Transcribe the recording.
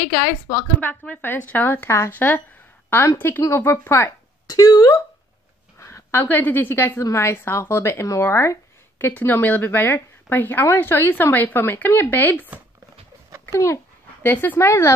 Hey guys, welcome back to my friend's channel, Tasha. I'm taking over part 2. I'm going to introduce you guys to myself a little bit more, get to know me a little bit better. But I want to show you somebody for a minute. Come here, babes. Come here. This is my